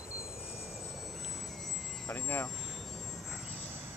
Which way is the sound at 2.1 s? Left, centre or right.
Left.